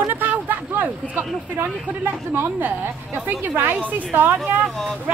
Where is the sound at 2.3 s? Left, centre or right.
Right.